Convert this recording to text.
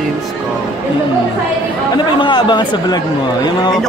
Dreams ko. Ano ba yung mga abangan sa vlog mo? Yung mga